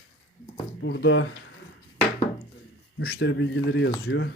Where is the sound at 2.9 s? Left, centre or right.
Left.